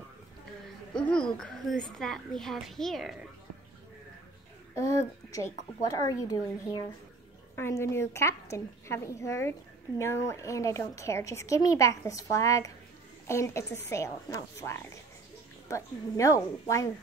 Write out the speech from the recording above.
Ooh, who's that we have here? Ugh, Jake, what are you doing here? I'm the new captain. Haven't you heard? No, and I don't care. Just give me back this flag. And it's a sail, not a flag. But no, why?